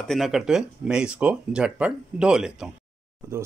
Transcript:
बातें ना करते हुए मैं इसको झटपट धो लेता हूँ।